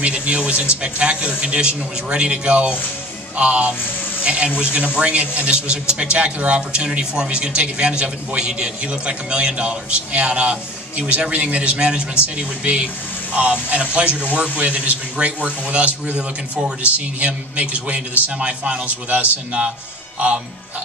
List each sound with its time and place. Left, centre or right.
0.0 s a man's voice: right